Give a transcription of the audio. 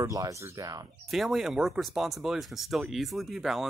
Fertilizer down. Family and work responsibilities can still easily be balanced.